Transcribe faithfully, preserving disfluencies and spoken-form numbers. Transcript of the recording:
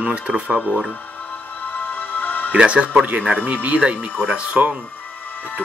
Nuestro favor. Gracias por llenar mi vida y mi corazón de tu